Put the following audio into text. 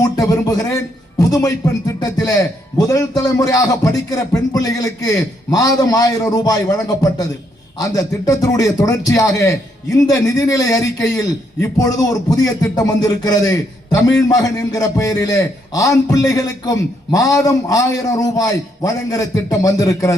ஊட்ட விரும்புகிறேன். புதுமை பெண் திட்டத்திலே முதல் தலைமுறையாக படிக்கிற பெண் பிள்ளைகளுக்கு மாதம் 1000 ரூபாய் வழங்கப்பட்டது. அந்த திட்டத்தினுடைய தொடர்ச்சியாக இந்த நிதிநிலை அறிக்கையில் இப்பொழுது ஒரு புதிய திட்டம் வந்திருக்கிறது. தமிழ் மகன் என்கிற பெயரிலே ஆண் பிள்ளைகளுக்கும் மாதம் 1000 ரூபாய் வழங்குகிற திட்டம் வந்திருக்கிறது.